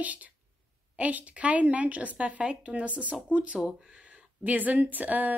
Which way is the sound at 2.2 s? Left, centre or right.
Right.